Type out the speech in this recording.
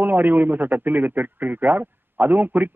வாரிய உரிமை சட்டத்தில் இதை பெற்றிருக்கிறார். அதுவும் குறிப்பாக.